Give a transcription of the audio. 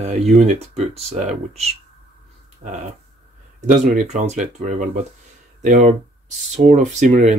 unit boots, which it doesn't really translate very well, but they are sort of similar.